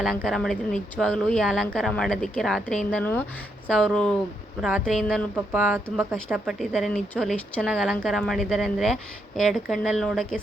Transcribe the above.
ಅಲಂಕಾರ ಮಾಡಿದ್ರು. ನಿಜವಾಗ್ಲೂ ಈ ಅಲಂಕಾರ ಮಾಡೋದಕ್ಕೆ ರಾತ್ರಿಯಿಂದನೂ ಪಾಪ ತುಂಬ ಕಷ್ಟಪಟ್ಟಿದ್ದಾರೆ. ನಿಜವಾಗ್ಲೂ ಎಷ್ಟು ಚೆನ್ನಾಗಿ ಅಲಂಕಾರ ಮಾಡಿದ್ದಾರೆ ಅಂದರೆ ಎರಡು ಕಣ್ಣಲ್ಲಿ ನೋಡೋಕ್ಕೆ.